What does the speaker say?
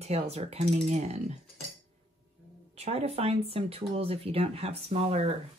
Details are coming in. Try to find some tools if you don't have smaller